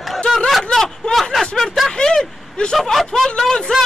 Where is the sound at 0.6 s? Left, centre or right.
Centre.